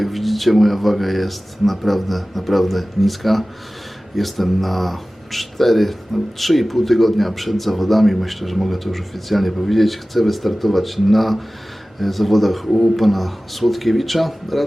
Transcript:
Jak widzicie, moja waga jest naprawdę, naprawdę niska. Jestem na 4, no 3,5 tygodnia przed zawodami. Myślę, że mogę to już oficjalnie powiedzieć. Chcę wystartować na zawodach u pana Słodkiewicza.